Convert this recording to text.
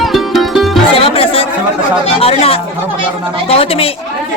Sivaprasad, Aruna, Gautami.